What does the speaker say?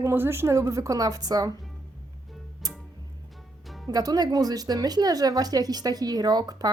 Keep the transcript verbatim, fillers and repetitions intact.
Muzyczny lub wykonawca. Gatunek muzyczny. Myślę, że właśnie jakiś taki rock,